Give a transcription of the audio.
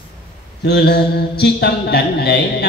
Thưa lên, chi tâm đảnh lễ.